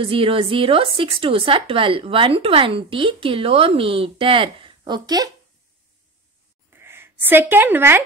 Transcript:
0 0 6 2 are 12, 120 kilometer. Okay. Second one,